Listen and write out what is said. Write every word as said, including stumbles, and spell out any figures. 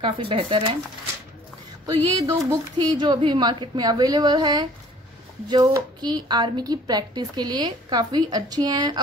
काफ़ी बेहतर है। तो ये दो बुक थी जो अभी मार्केट में अवेलेबल है, जो कि आर्मी की प्रैक्टिस के लिए काफ़ी अच्छी हैं।